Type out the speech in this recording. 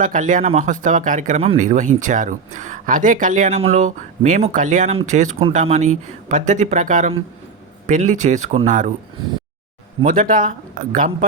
కళ్యాణ మహోత్సవ కార్యక్రమం నిర్వహించారు. అదే కళ్యాణంలో మేము కళ్యాణం చేసుకుంటామని పద్ధతి ప్రకారం పెళ్లి చేసుకున్నారు. మొదట గంప.